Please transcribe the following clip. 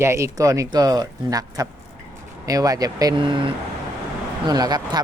ยายอีกก็นี่ก็หนักครับ ไม่ว่าจะเป็น นู่นแหละครับท